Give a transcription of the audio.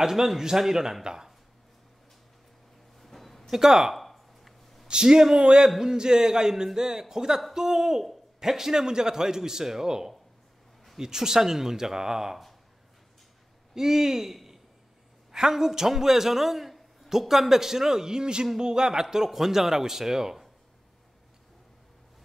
맞으면 유산이 일어난다. 그러니까 GMO의 문제가 있는데 거기다 또 백신의 문제가 더해지고 있어요. 이 출산율 문제가. 이 한국 정부에서는 독감 백신을 임신부가 맞도록 권장을 하고 있어요.